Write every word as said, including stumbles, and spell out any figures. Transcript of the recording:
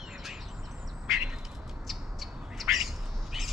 (no speech)